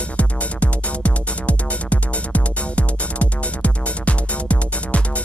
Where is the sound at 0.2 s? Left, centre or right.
Left.